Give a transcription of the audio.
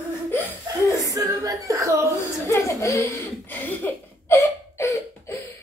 السلام عليكم.